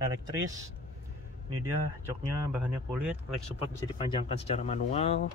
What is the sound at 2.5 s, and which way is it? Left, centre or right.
Speech, centre.